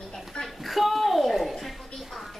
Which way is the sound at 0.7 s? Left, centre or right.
Centre.